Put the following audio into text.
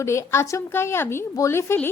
আচমকাই আমি বলে ফেলি।